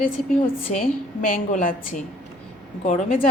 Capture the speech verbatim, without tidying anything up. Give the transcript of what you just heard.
Recipe হচ্ছে mango lassi. গরমে যা।